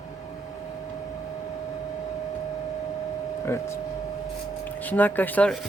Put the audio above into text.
Evet. Şimdi arkadaşlar,